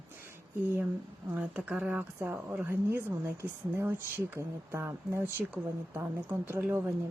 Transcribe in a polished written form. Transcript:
І така реакція організму на якісь неочікувані та неконтрольовані.